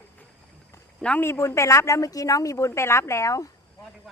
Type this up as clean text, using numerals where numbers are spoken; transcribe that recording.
น้องมีบุญไปรับแล้วเมื่อกี้น้องมีบุญไปรับแล้ว